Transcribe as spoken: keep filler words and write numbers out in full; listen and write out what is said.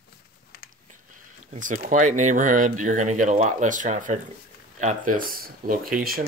It's a quiet neighborhood. You're gonna get a lot less traffic at this location.